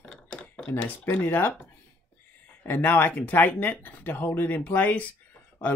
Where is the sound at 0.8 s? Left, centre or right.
Left.